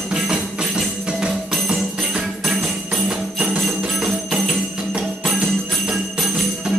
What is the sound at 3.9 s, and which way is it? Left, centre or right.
Music, centre.